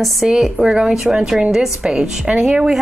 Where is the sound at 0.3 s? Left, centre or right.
Centre.